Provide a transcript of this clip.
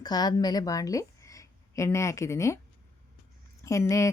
ಕಾದ್ಮೇಲೆ ಬಾಣಲಿ ಎಣ್ಣೆ ಹಾಕಿದ್ದೀನಿ. ಎಣ್ಣೆ.